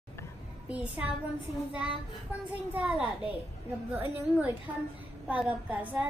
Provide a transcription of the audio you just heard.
Vì sao con sinh ra? Con sinh ra là để gặp gỡ những người thân và gặp cả gia.